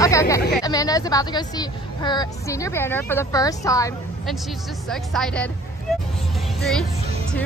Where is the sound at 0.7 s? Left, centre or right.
Centre.